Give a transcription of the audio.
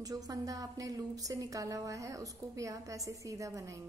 जो फंदा आपने लूप से निकाला हुआ है उसको भी आप ऐसे सीधा बनाएंगे।